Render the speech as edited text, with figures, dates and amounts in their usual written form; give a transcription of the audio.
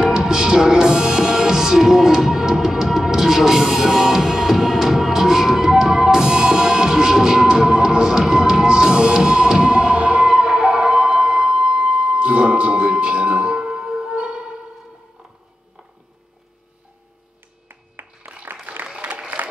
Je te regarde, c'est bon, mais toujours je me demande, toujours, toujours je me demande dans un coin de mon cerveau, d'où va me tomber le piano.